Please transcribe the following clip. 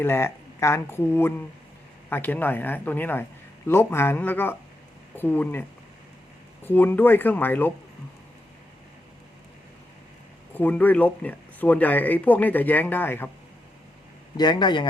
แหละการคูณ เขียนหน่อยนะตรงนี้หน่อย ลบหารแล้วก็ คูณเนี่ย คูณด้วยเครื่องหมายลบ คูณด้วยลบเนี่ย ส่วนใหญ่ไอ้พวกนี้จะแย้งได้ครับ แย้งได้ยังไง